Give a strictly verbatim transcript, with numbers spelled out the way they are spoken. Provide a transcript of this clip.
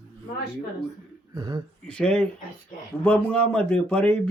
Maaş parası. Hı hı. Şey, babamın almadığı parayı.